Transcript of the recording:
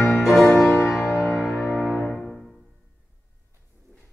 (no speech)